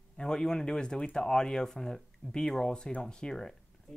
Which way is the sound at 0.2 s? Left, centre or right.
Centre.